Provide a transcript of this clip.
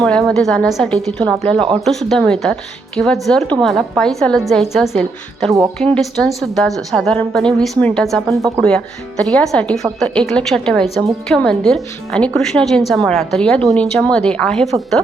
मळ्यामध्ये जाण्यासाठी तिथून आपल्याला ऑटोसुद्धा मिळतात किंवा जर तुम्हाला पायी चालत जायचं असेल तर वॉकिंग डिस्टन्ससुद्धा साधारणपणे 20 मिनिटाचा आपण पकडूया. तर यासाठी फक्त एक लक्षात ठेवायचं, मुख्य मंदिर आणि कृष्णाजींचा मळा, तर या दोन्हींच्या मध्ये आहे फक्त.